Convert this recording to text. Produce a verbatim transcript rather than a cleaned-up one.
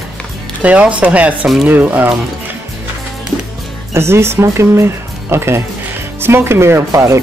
They also had some new, um, is these Smoking Mirror? Okay. Smoking Mirror products.